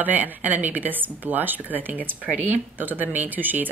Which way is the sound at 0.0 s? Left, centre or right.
Right.